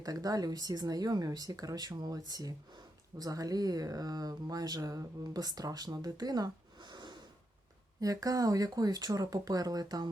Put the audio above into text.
Так далі. Усі знайомі, усі, коротше, молодці. Взагалі, майже безстрашна дитина, у якої вчора поперли там.